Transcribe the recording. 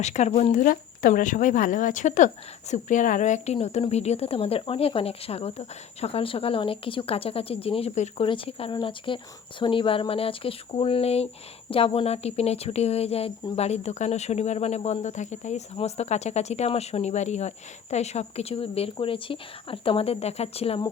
নমস্কার বন্ধুরা, তোমরা সবাই ভালো আছো তো? সুপ্রিয়ার আরও একটি নতুন ভিডিওতে তোমাদের অনেক অনেক স্বাগত। সকাল সকাল অনেক কিছু কাছাকাছি জিনিস বের করেছি, কারণ আজকে শনিবার, মানে আজকে স্কুল নেই, যাব না, টিফিনে ছুটি হয়ে যায়, বাড়ির দোকানও শনিবার মানে বন্ধ থাকে, তাই সমস্ত কাছাকাছিটা আমার শনিবারই হয়, তাই সব কিছু বের করেছি আর তোমাদের দেখাচ্ছিলাম।